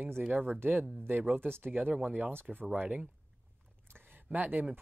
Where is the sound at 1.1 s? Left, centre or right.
Right.